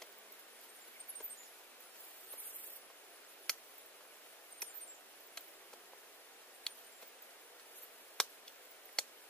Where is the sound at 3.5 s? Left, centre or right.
Centre.